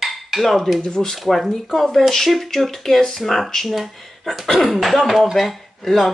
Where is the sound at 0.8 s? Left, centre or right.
Centre.